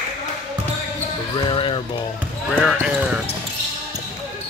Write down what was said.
A rare air ball. Rare air.